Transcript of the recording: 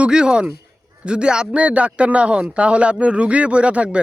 রুগী হন, যদি আপনি ডাক্তার না হন তাহলে আপনি রুগী বইরা থাকবেন।